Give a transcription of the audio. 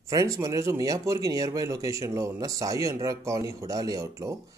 Friends, మన ఈరోజు మియాపూర్కి near by లొకేషన్లో ఉన్న సాయి అనురాగ్ కాలనీ హుడా లేఅవుట్లో.